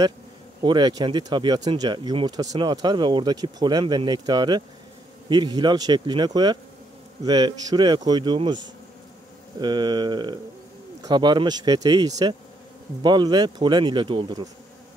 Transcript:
Oraya kendi tabiatınca yumurtasını atar ve oradaki polen ve nektarı bir hilal şekline koyar ve şuraya koyduğumuz kabarmış peteği ise bal ve polen ile doldurur.